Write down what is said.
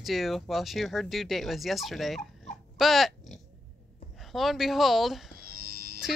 Due. Well, her due date was yesterday, but lo and behold, 2